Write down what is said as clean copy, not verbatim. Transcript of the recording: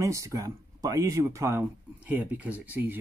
Instagram, but I usually reply on here because it's easier.